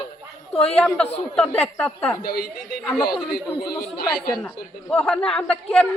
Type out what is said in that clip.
তো এই আমরা সুরটা দেখতাম, আমরা কোন সময় সুর আছে না ওখানে আমরা কেমন।